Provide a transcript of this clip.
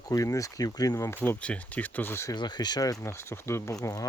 Низький уклін вам, хлопці, ті, хто захищає нас, хто допомагає.